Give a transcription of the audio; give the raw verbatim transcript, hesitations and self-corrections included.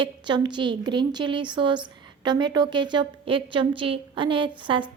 એક ચમચી green chilli sauce, tomato ketchup એક ચમચી અને.